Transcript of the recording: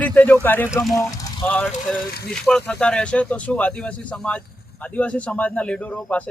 રીતે જો કાર્યક્રમો નિષ્ફળ થતા રહેશે તો શું આદિવાસી સમાજના લીડરો પાસે?